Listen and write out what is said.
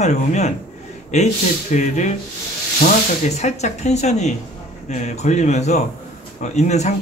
보면 ATFL을 정확하게 살짝 텐션이 걸리면서 있는 상태.